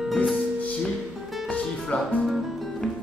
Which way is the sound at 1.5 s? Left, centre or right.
Left.